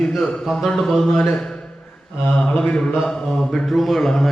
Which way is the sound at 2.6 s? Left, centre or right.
Left.